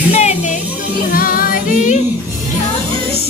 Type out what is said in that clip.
मैंने तुम्हारी।